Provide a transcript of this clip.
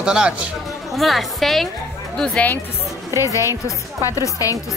Nath. Vamos lá, 100, 200, 300, 400,